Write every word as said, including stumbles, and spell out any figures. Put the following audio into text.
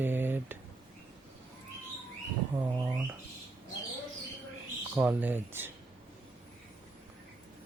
For college.